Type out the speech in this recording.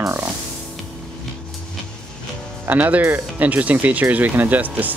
Roll. Another interesting feature is we can adjust the